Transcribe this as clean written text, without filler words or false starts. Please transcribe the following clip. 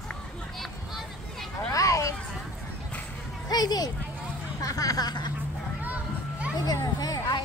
All right. Crazy. Look at her hair.